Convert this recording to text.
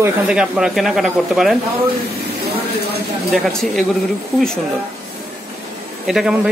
এখান থেকে আপনারা কেনাকাটা করতে পারেন। দেখাচ্ছি, এগুলো খুবই সুন্দর। এটা কেমন ভাই?